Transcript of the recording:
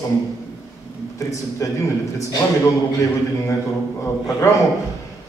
31 или 32 миллиона рублей выделено на эту программу.